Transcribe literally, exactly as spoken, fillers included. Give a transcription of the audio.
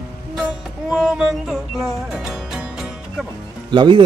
No woman no cry. Come on. La vida.